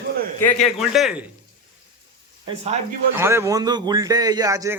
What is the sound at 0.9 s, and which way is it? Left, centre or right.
Speech, centre.